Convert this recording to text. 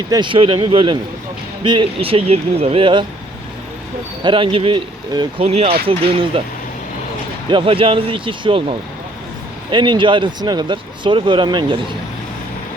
Gerçekten şöyle mi böyle mi? Bir işe girdiğinizde veya herhangi bir konuya atıldığınızda yapacağınız ilk iş şu olmalı. En ince ayrıntısına kadar sorup öğrenmen gerekiyor.